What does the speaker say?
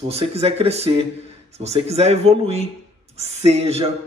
Se você quiser crescer, se você quiser evoluir, seja